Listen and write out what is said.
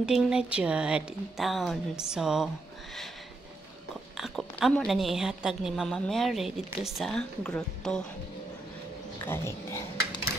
Ding na jud in town. So ako amo na ni ihatag ni Mama Mary dito sa grotto. Kay.